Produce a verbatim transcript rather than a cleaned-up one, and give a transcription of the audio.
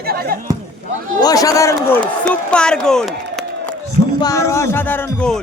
অসাধারণ গোল, সুপার গোল, সুপার অসাধারণ গোল।